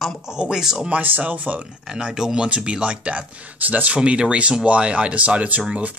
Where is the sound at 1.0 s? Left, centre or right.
Right.